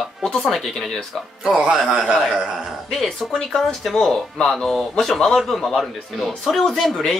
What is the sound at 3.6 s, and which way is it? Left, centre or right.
Speech, centre.